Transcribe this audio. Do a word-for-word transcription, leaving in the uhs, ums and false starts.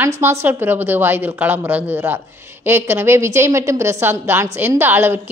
Dance master Prabhudeva இதில் களமிறங்குகிறார். ஏற்கனவே விஜய் மற்றும் பிரசாந்த் டான்ஸ் எந்த அளவிற்கு